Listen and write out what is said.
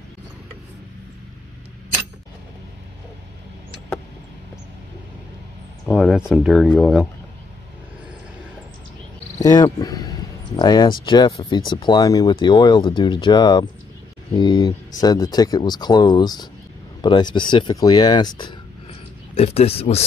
Oh, that's some dirty oil. Yep. I asked Jeff if he'd supply me with the oil to do the job. He said the ticket was closed, but I specifically asked if this was